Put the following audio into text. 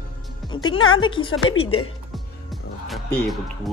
Não tem nada aqui, só bebida. Tá bêbado.